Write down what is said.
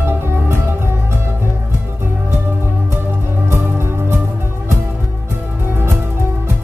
(no speech)